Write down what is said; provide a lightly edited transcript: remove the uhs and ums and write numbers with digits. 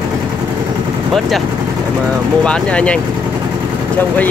Bớt chưa để mà mua bán cho nhanh, chứ không có gì.